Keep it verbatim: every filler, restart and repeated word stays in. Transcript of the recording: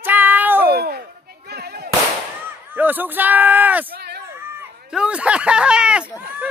Ciao. Yo, sukses. Sukses.